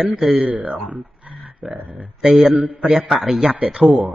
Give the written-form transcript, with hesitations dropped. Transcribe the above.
គឺទានព្រះបរិយត្តិធម៌។